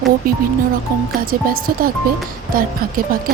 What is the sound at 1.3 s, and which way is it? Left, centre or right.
Speech, right.